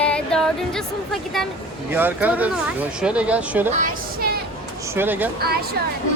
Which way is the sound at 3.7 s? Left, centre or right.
Right.